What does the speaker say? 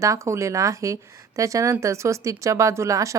दाखवलेला आहे. त्याच्यानंतर स्वस्तिकच्या बाजूला अशा.